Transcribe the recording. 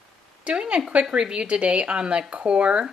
Doing a quick review today on the Core